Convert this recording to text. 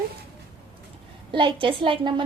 Like చేసి like number.